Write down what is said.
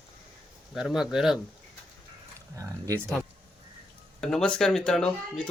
गरमा गरम. आणलीच. नमस्कार मित्रांनो, मी.